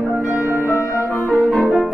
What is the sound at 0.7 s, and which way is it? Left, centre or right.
Music, left.